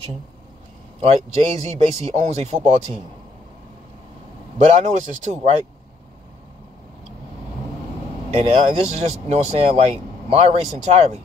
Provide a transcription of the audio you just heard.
Right? Jay-Z basically owns a football team. But I noticed this too, right? And this is just, you know what I'm saying, like, my race entirely.